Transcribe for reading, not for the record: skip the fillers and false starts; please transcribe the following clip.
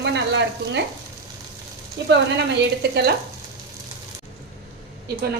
நல்லா இருக்குங்க. இப்போ வந்து நம்ம எடுத்துக்கலாம். இப்போ.